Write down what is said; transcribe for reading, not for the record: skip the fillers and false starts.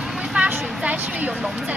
会发水灾，是因为有龙在。